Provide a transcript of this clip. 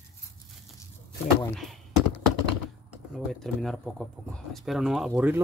Pero bueno, lo voy a terminar poco a poco. Espero no aburrirlo.